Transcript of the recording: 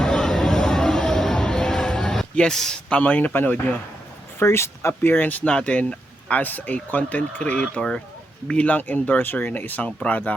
Yes, tama yung napanood nyo. First appearance natin as a content creator bilang endorser na isang product.